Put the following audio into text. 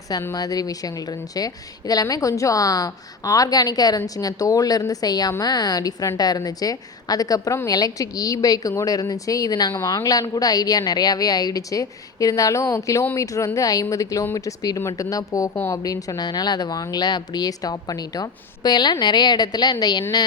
அந்த மாதிரி விஷயங்கள் இருந்துச்சு. இதெல்லாமே கொஞ்சம் ஆர்கானிக்காக இருந்துச்சுங்க. தோல்லேருந்து செய்யாமல் டிஃப்ரெண்ட்டாக இருந்துச்சு. அதுக்கப்புறம் எலக்ட்ரிக் இ பைக்கும் கூட இருந்துச்சு. இது நாங்கள் வாங்கலான்னு கூட ஐடியா நிறையாவே ஆயிடுச்சு. இருந்தாலும் கிலோமீட்டர் வந்து 50 கிலோமீட்டர் ஸ்பீடு மட்டும்தான் போகும் அப்படின்னு சொன்னதுனால அதை வாங்கலை, அப்படியே ஸ்டாப் பண்ணிட்டோம். இப்போ எல்லாம் நிறைய இடத்துல இந்த எண்ணெய்.